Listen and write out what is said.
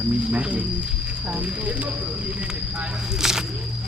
มีแม็กเอง สามลูก